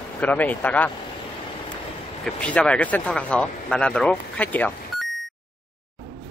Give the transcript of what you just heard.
그러면 이따가 그 비자 발급센터 가서 만나도록 할게요.